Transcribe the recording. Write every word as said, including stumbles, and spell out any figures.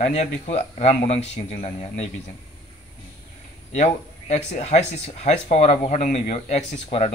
दानिया बेखौ रानबावनांसिगोन जों। दानिया नैबेजों बेयाव एक्स हाइस्ट हाइस्ट पावारा बहा दं? नैबेयाव एक्स स्कुवारा।